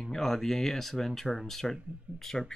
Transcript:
The A sub n terms start.